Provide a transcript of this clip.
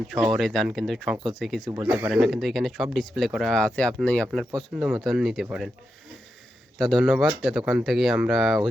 শহরে যান কিন্তু সংকোচে কিছু বলতে পারেন না, কিন্তু এখানে সব ডিসপ্লে করা আছে, আপনি আপনার পছন্দ মতন নিতে পারেন। তা ধন্যবাদ, এতক্ষণ থেকে আমরা।